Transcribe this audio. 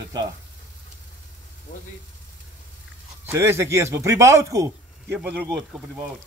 Ta. Saj veste, kje smo? Pri Bavtku! Kje pa drugod, kot pri Bavtku?